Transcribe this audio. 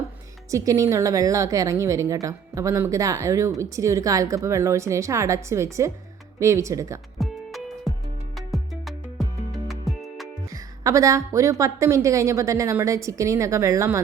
ചിക്കനിൽ നിന്നുള്ള വെള്ളമൊക്കെ ഇറങ്ങി വരും കേട്ടോ. അപ്പോൾ നമുക്കിത് ഒരു ഇച്ചിരി ഒരു കാൽ കപ്പ് വെള്ളം ഒഴിച്ചതിന് ശേഷം അടച്ച് വെച്ച് വേവിച്ചെടുക്കാം. അപ്പോൾ ദാ ഒരു 10 മിനിറ്റ് കഴിഞ്ഞപ്പോൾ തന്നെ നമ്മുടെ ചിക്കനിൽ നിന്നൊക്കെ വെള്ളം.